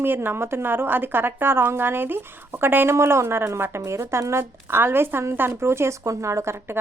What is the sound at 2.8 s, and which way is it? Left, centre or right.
Speech, right.